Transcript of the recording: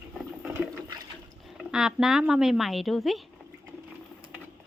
อาบน้ำมาใหม่ๆ ดูสิ